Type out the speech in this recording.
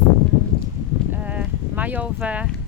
Majowe.